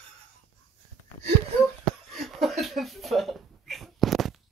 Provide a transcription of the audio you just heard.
What the fuck?